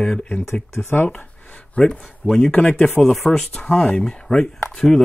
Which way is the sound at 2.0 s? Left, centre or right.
Centre.